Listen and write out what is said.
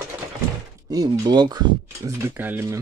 И блок с декалями.